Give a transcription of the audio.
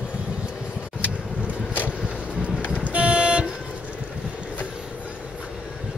(no speech)